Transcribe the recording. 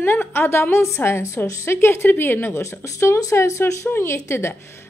Adamın sayını soruşsa, gətirib yerinə qoyursan. Stolun sayını soruşsa 17-dir.